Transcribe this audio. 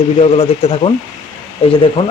ভিডিওগুলো দেখতে থাকুন। এই যে দেখুন।